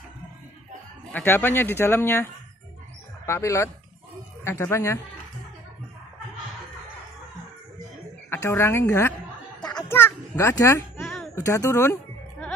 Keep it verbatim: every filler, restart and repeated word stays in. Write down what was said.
Ada apanya di dalamnya? Pak Pilot? Ada apanya? Ada orangnya enggak? Tak ada. Enggak ada? Udah turun?